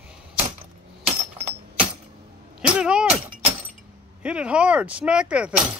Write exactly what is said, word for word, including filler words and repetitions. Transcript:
Hit it hard. Hit it hard. Smack that thing.